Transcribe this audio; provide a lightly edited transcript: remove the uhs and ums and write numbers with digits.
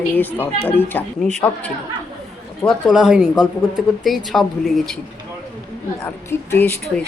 পায়েস, তরকারি, চাটনি সব ছিল। অত আর তোলা হয়নি, গল্প করতে করতেই সব ভুলে গেছি। আর কি টেস্ট হয়েছে।